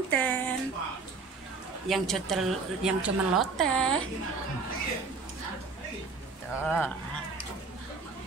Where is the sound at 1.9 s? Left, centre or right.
Centre.